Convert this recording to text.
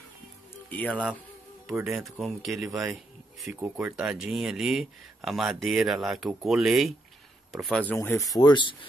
E olha lá por dentro como que ele vai, ficou cortadinho ali. A madeira lá que eu colei para fazer um reforço.